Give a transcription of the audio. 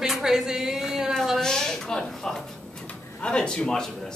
Being crazy, and I love it. Shut up. I've had too much of this.